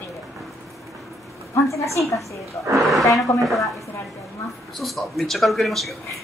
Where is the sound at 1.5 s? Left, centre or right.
Left.